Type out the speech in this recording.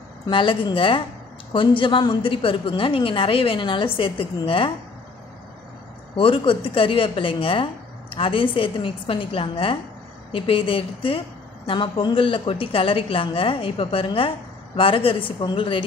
மிளகுங்க, கொஞ்சமாக முந்திரி பருப்புங்க. நீங்கள் நிறைய வேணும்னாலும் சேர்த்துக்குங்க. ஒரு கொத்து கறிவேப்பிலைங்க, அதையும் சேர்த்து மிக்ஸ் பண்ணிக்கலாங்க. இப்போ இதை எடுத்து நம்ம பொங்கலில் கொட்டி கிளறிக்கலாங்க. இப்போ பாருங்கள், வரகரிசி பொங்கல் ரெடி.